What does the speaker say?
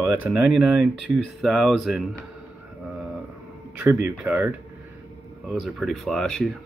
Oh, that's a 99 2000 tribute card. Those are pretty flashy.